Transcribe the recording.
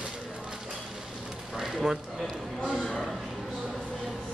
Come on.